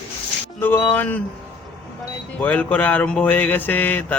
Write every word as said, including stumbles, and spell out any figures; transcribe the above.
বন্ধুগণ, বয়েল করা আরম্ভ হয়ে গেছে। তার।